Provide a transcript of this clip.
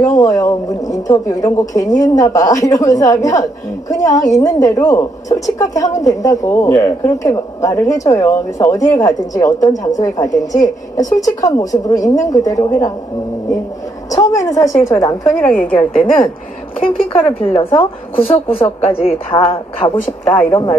어려워요. 인터뷰 이런 거 괜히 했나 봐 이러면서 하면 그냥 있는 대로 솔직하게 하면 된다고 그렇게 말을 해줘요. 그래서 어딜 가든지 어떤 장소에 가든지 그냥 솔직한 모습으로 있는 그대로 해라. 예. 처음에는 사실 저희 남편이랑 얘기할 때는 캠핑카를 빌려서 구석구석까지 다 가고 싶다 이런 말.